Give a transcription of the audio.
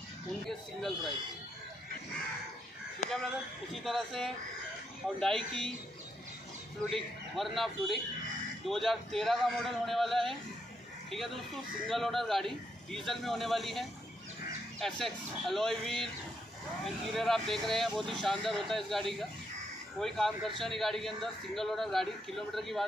उनके single price. ठीक है ब्रदर। उसी तरह से हुंडई की फ्लूडिक, वरना फ्लूडिक 2013 का मॉडल होने वाला है। ठीक है दोस्तों, सिंगल ओनर गाड़ी, डीजल में होने वाली है। SX alloy wheel, interior आप देख रहे हैं बहुत ही शानदार होता है इस गाड़ी का, कोई काम खर्चा नहीं गाड़ी के अंदर, सिंगल ओनर गाड़ी। किलोमीटर की बात।